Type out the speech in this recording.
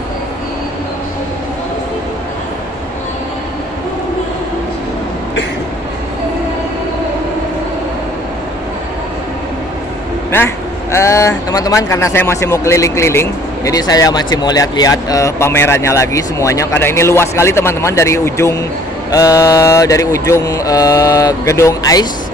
Nah, teman-teman, karena saya masih mau keliling-keliling, jadi saya masih mau lihat-lihat pamerannya lagi semuanya. Karena ini luas sekali teman-teman, dari ujung gedung ICE.